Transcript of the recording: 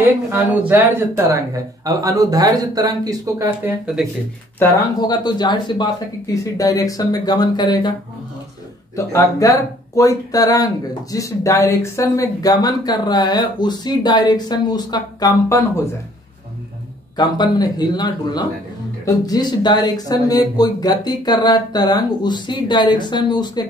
एक अनुदैर्ध्य तरंग है। अब अनुदैर्ध्य तरंग किसको कहते हैं? तो देखिए तरंग होगा तो जाहिर सी बात है कि किसी डायरेक्शन में गमन करेगा। तो अगर कोई तरंग जिस डायरेक्शन में गमन कर रहा है उसी डायरेक्शन में उसका कंपन हो जाए, कंपन में हिलना डुलना, तो जिस डायरेक्शन में कोई गति कर रहा है तरंग उसी डायरेक्शन में उसके।